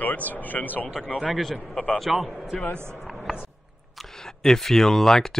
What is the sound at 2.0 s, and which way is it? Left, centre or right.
Speech, centre.